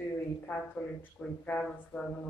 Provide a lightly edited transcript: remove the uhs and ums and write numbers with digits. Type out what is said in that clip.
I katoličko i pravoslavno.